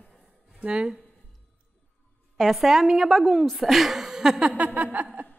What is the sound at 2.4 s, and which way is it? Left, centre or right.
A woman's voice, centre.